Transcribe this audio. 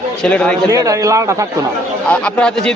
ছেলেটা রেখে মেয়েটা এই লালটা থাকতো না। আপনার হাতে যে।